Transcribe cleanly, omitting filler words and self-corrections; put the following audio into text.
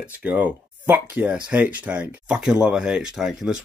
Let's go. Fuck yes, H-Tank. Fucking love a H-Tank, and this